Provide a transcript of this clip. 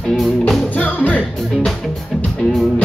Tell me.